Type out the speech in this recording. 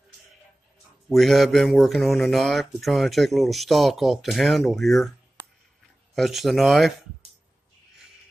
We have been working on the knife. We're trying to take a little stock off the handle here. That's the knife.